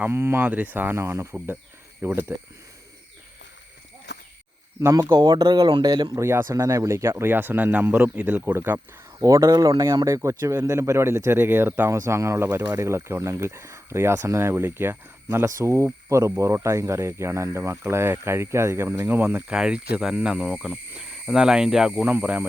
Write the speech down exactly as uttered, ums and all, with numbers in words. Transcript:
അമ്മാതിരി സാധനമാണ് ഫുഡ് ഇവിടുത്തെ. നമുക്ക് ഓർഡറുകൾ ഉണ്ടെങ്കിലും റിയാസണ്ണനെ വിളിക്കാം. റിയാസണ്ണൻ നമ്പറും ഇതിൽ കൊടുക്കാം. ഓർഡറുകളുണ്ടെങ്കിൽ നമ്മുടെ ഈ കൊച്ചു എന്തെങ്കിലും പരിപാടിയില്ല, ചെറിയ കയറി താമസം അങ്ങനെയുള്ള പരിപാടികളൊക്കെ ഉണ്ടെങ്കിൽ റിയാസണ്ണനെ വിളിക്കുക. നല്ല സൂപ്പർ പൊറോട്ടയും കറിയൊക്കെയാണ്. എന്റെ മക്കളെ, കഴിക്കാതിരിക്കാൻ പറ്റില്ല. നിങ്ങൾ വന്ന് കഴിച്ച് തന്നെ നോക്കണം, എന്നാൽ അതിന്റെ ആ ഗുണം പറയാൻ പറ്റും.